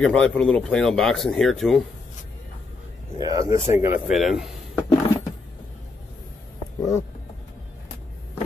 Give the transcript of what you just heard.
You can probably put a little Plano box in here too. Yeah, this ain't gonna fit in. Well,